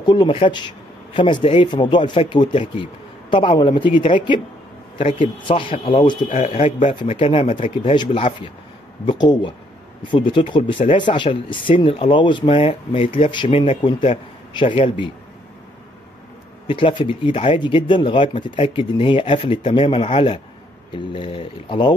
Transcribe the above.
كله ما خدش 5 دقايق في موضوع الفك والتركيب. طبعا ولما تيجي تركب صح، القلاوظ تبقى راكبه في مكانها، ما تركبهاش بالعافية بقوة، المفروض بتدخل بسلاسة عشان السن القلاوظ ما يتلفش منك وانت شغال بيه. بتلف بالايد عادي جدا لغاية ما تتأكد ان هي قفلت تماما على القلاوظ.